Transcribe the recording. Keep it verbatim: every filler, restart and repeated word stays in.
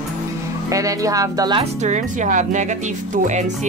And then you have the last terms, you have negative two and six.